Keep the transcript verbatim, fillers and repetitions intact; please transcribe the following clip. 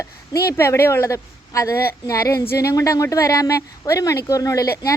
നീ ഇപ്പോൾ എവിടെയാണ് ഉള്ളത്? അത് ഞാൻ രഞ്ജുവിനെയും കൊണ്ട് അങ്ങോട്ട് വരാമേ, ഒരു മണിക്കൂറിനുള്ളിൽ ഞാൻ.